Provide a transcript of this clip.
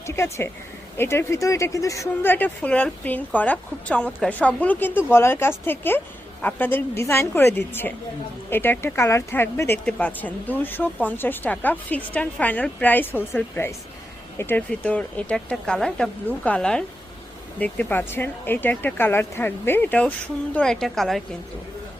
ঠিক আছে? এটার ভিতর এটা কিন্তু সুন্দর একটা ফ্লোরাল প্রিন্ট করা, খুব চমৎকার। সবগুলো কিন্তু গলার কাছ থেকে আপনাদের ডিজাইন করে দিচ্ছে। এটা একটা কালার থাকবে, দেখতে পাচ্ছেন। 250 টাকা fixed and final price, wholesale price. এটার ভিতর এটা একটা কালার, এটা ব্লু কালার দেখতে পাচ্ছেন। এটা একটা কালার থাকবে, এটাও সুন্দর একটা কালার কিন্তু।